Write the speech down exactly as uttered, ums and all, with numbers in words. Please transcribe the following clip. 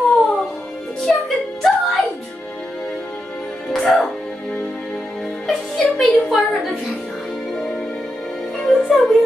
Oh, the Jack died! Duh. I should have made a fire at the Dragon Eye. It was so